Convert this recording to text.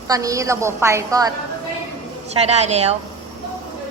ตอนนี้ระบบไฟก็ใช้ได้แล้ว